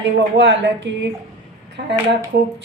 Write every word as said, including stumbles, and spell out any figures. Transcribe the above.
आणि ववं आलं की खायला खूप.